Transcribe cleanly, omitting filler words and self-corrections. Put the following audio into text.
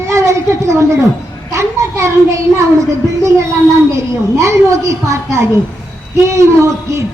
எல்லாம் வெளிச்சத்துக்கு வந்துடும். கண்ணை திறந்தீங்கன்னா அவனுக்கு பில்டிங் எல்லாம் தான் தெரியும். மேல் நோக்கி பார்க்காதே, கீழ் நோக்கி.